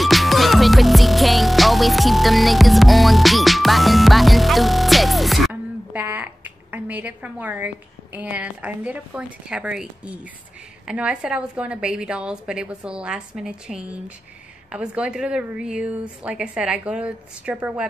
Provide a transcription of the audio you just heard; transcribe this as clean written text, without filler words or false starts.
Pretty gang always keep them niggas on geek. Riding through Texas. I'm back. I made it from work and I ended up going to Cabaret East. I know I said I was going to Babydolls, but it was a last minute change. I was going through the reviews. Like I said, I go to stripper